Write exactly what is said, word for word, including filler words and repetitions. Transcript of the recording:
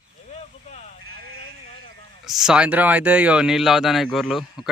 సాయంత్రం అయితే ఇగో నీళ్ళు తాగుతున్నాయి గొర్రెలు.